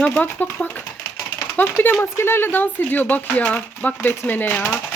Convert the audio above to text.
Ya bak bak bak. Bak bir de maskelerle dans ediyor bak ya. Bak Batman'e ya.